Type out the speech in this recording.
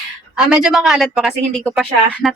Medyo makalat pa kasi hindi ko pa siya.